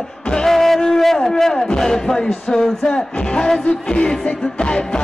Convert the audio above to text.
Murderer, blood upon your shoulder. How does it feel to take the life?